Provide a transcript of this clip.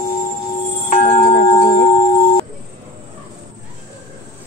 ಮಂಜುನಾಥ ದೇವೆರ್.